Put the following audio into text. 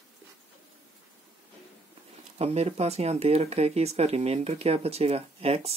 अब मेरे पास यहाँ दे रखा है कि इसका रिमाइंडर क्या बचेगा, x।